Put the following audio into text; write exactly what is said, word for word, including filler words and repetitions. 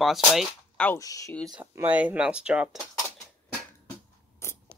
Boss fight. Ow, shoes. My mouse dropped.